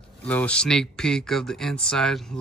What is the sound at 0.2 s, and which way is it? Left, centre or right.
Speech, centre.